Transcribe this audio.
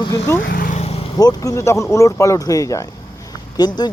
কিন্তু ভোট কিন্তু তখন উলট পালট হয়ে যায়। কিন্তু।